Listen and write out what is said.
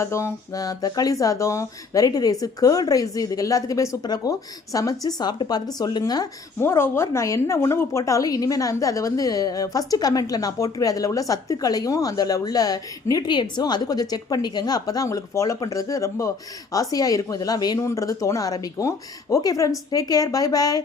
சாதம், தக்காளி சாதம், variety rice, curd rice, இது எல்லாத்துக்குமே சூப்பராக இருக்கும். சமைச்சு சாப்பிட்டு பார்த்துட்டு சொல்லுங்கள். மோர் ஓவர் நான் என்ன உணவு போட்டாலும் இனிமேல் நான் வந்து அதை வந்து ஃபஸ்ட்டு கமெண்ட்டில் நான் போட்டுருவேன். அதில் உள்ள சத்துக்களையும் அதில் உள்ள நியூட்ரியன்ஸும் அது கொஞ்சம் செக் பண்ணிக்கோங்க. அப்போ தான் உங்களுக்கு ஃபாலோ பண்ணுறதுக்கு ரொம்ப ஆசையாக இருக்கும். இதெல்லாம் வேணுன்றது தோண ஆரம்பிக்கும். Okay friends, take care, bye bye.